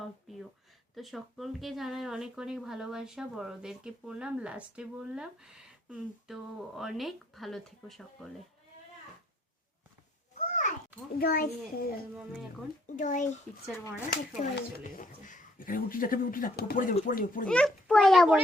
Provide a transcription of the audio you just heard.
প্রিয়। তো সকলকে জানাই অনেক অনেক ভালোবাসা, বড়দেরকে প্রণাম লাস্টে বললাম। তো অনেক ভালো থেকো সকলে। জয়। অ্যালবামে এখন জয়। পিকচার মারার সময় চলে এসেছে। এখানে উঠি না, উঠি না, পড়ে যাবে, পড়ে যাবে, পড়ে যাবে। পড়ে যাবো।